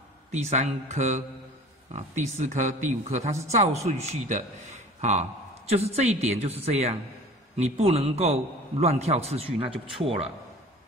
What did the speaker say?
第三颗啊，第四颗、第五颗，它是照顺序的，啊，就是这一点就是这样，你不能够乱跳次序，那就错了。